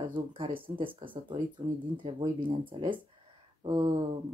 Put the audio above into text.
Cazul în care sunteți căsătoriți, unii dintre voi, bineînțeles.